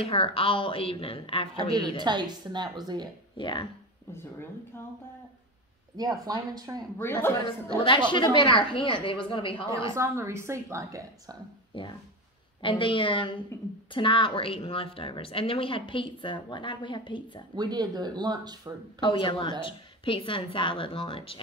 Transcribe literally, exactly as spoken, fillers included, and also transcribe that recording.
Her all evening after we eat I did a it. taste and that was it. Yeah. Was it really called that? Yeah, flaming shrimp. Really? That's what it was, well, that should have been our hint that it was going to be hot. It was on the receipt like that, so. Yeah. And then tonight we're eating leftovers. And then we had pizza. What night did we have pizza? We did the lunch for pizza. Oh, yeah, lunch. Day. Pizza and salad lunch.